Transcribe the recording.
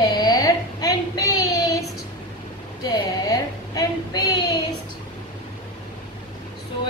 Tear and paste, tear and paste. So